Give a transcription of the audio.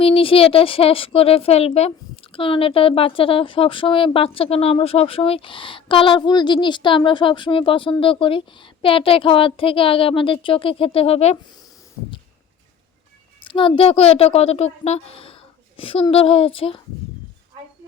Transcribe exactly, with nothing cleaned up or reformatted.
মিনিষি এটা শেষ করে ফেলবে, কারণ এটা বাচ্চারা সবসময়, বাচ্চা কেন, আমরা সবসময় কালারফুল জিনিসটা আমরা সবসময় পছন্দ করি। পেটে খাওয়ার থেকে আগে আমাদের চোখে খেতে হবে। আর দেখো এটা কতটুক না সুন্দর হয়েছে।